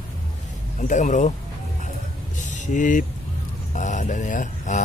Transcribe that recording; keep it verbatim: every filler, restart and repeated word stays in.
Mantap kan bro? Sip. Ah, dan ya. Ah.